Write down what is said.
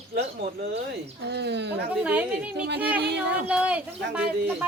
เลอะหมดเลย เออ ตรงไหนไม่มีแค่ให้นอนเลยต้องระบาย นั่งดีๆ ระบาย